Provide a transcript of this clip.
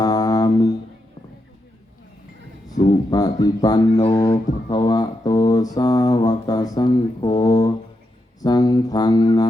มิ Supaṭipanno bhagavato sāvakasaṅgho, saṅghaṃ